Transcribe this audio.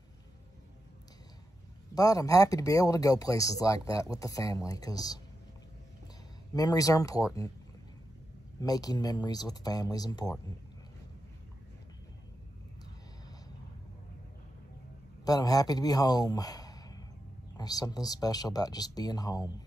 But I'm happy to be able to go places like that with the family, because memories are important. Making memories with family is important. But I'm happy to be home. There's something special about just being home.